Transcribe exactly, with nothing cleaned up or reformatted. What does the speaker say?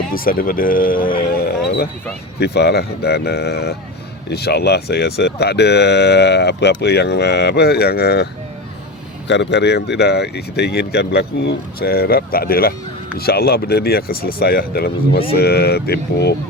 Keputusan daripada apa, FIFA lah dan uh, insyaAllah saya rasa tak ada apa-apa yang uh, apa yang uh, perkara-perkara yang tidak kita inginkan berlaku, saya harap tak ada lah. InsyaAllah benda ni akan selesai lah dalam masa tempoh.